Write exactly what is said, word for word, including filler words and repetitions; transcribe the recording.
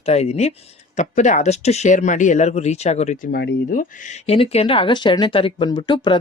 ಇದ್ದೀನಿ. ತಪ್ಪದೆ ಆದಷ್ಟು ಶೇರ್ ಮಾಡಿ, ಎಲ್ಲರಿಗೂ ರೀಚ್ ಆಗೋ ರೀತಿ ಮಾಡಿ. ಇದು ಏನಕ್ಕೆ ಅಂದರೆ, ಆಗಸ್ಟ್ ಎರಡನೇ ತಾರೀಕು ಬಂದ್ಬಿಟ್ಟು ಪ್ರ.